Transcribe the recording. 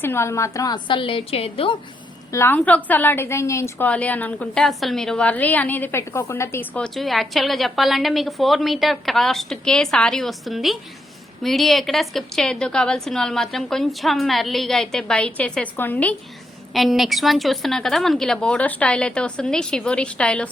వాళ్ళు మాత్రం అస్సలు లేట్ చేయొద్దు. లాంగ్ ఫ్రాక్స్ అలా డిజైన్ చేయించుకోవాలి అని అనుకుంటే అసలు మీరు వర్రీ అనేది పెట్టుకోకుండా తీసుకోవచ్చు. యాక్చువల్గా చెప్పాలంటే మీకు 4 మీటర్ కాస్ట్కే సారీ వస్తుంది. వీడియో ఎక్కడ స్కిప్ చేయొద్దు. కావాల్సిన వాళ్ళు మాత్రం కొంచెం ఎర్లీగా అయితే బై చేసేసుకోండి. And next one చూస్తున్నా కదా, మనకి ఇలా బోర్డర్ స్టైల్ అయితే వస్తుంది, షిబోరి స్టైల్.